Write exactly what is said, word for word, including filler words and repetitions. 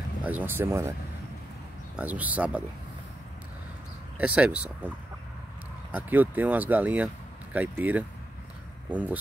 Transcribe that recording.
Mais uma semana, mais um sábado. É isso aí, pessoal. Aqui eu tenho umas galinhas caipira, como